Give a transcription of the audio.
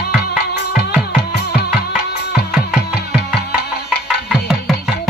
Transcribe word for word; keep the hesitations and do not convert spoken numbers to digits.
వేయి.